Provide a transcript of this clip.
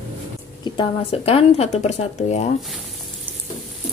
Kita masukkan satu persatu ya.